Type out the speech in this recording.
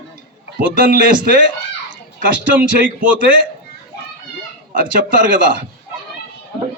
పొద్దున్న లేస్తే కష్టం చేయకపోతే అది చెప్తారు కదా.